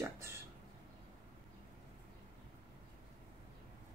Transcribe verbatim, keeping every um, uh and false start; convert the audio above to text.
Olacaktır.